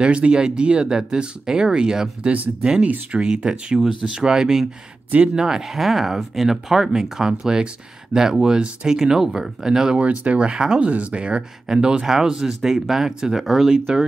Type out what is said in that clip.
There's the idea that this area, this Denny Street that she was describing, did not have an apartment complex that was taken over. In other words, there were houses there, and those houses date back to the early